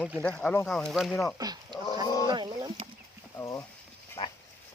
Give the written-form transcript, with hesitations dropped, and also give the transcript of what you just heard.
กินเด้อเอารองเท้าให้ก่อนพี่น้อง เอาขันหน่อยมานำ เอาไป